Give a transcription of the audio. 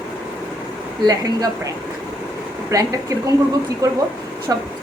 Lehenga prank. প্র্যাঙ্কটা কীরকম করবো, কী করবো সব।